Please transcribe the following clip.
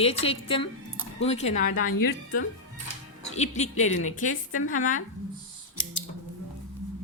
Çektim. Bunu kenardan yırttım. İpliklerini kestim hemen.